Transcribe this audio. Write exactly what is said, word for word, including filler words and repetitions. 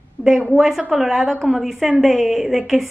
De hueso colorado, como dicen, de, de que.